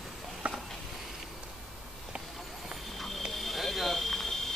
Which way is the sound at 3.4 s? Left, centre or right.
Centre.